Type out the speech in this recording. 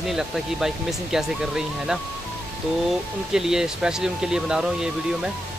नहीं लगता कि बाइक मिसिंग कैसे कर रही है ना, तो उनके लिए स्पेशली उनके लिए बना रहा हूँ ये वीडियो मैं।